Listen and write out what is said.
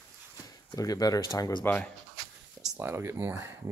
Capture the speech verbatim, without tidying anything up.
It'll get better as time goes by. That slide will get more.